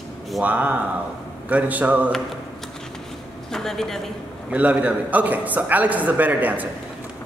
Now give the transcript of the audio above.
Wow. Go ahead and show. The lovey-dovey. Your lovey-dovey. Okay, so Alex is a better dancer.